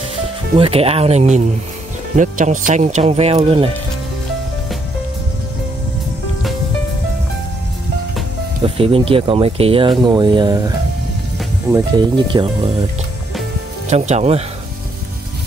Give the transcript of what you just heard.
Ui, cái ao này nhìn nước trong xanh trong veo luôn này. Ở phía bên kia có mấy cái ngồi mấy cái như kiểu trong chóng à.